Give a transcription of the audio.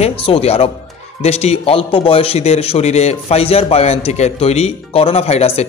Saudi আরব। দেশটি অল্প বয়সীদের শরীরে ফাইজার বায়োএনটেকের তৈরি করোনা ভাইরাসের